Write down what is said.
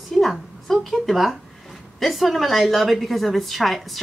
Yun lang. So cute, diba? This one naman, I love it because of its